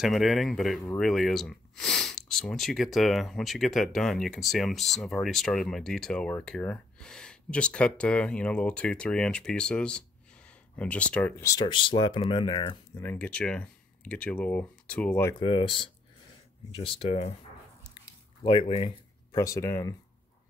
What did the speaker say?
Intimidating, but it really isn't. So once you get that done, you can see I've already started my detail work here. Just cut the little 2-3 inch pieces and just start slapping them in there, and then get you a little tool like this, and just lightly press it in.